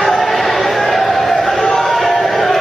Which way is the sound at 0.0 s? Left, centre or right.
Centre.